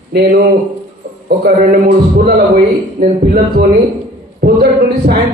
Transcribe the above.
నేను ఒక 2-3 స్కూళ్ళలో పోయి నేను పిల్లలతోని పొద్దుటి నుండి సాయంత్రం.